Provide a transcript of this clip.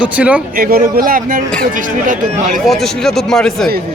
দুধ ছিল? এই গরুগুলো আপনার 25 লিটার দুধ মারিছে। 25 লিটার দুধ মারিছে।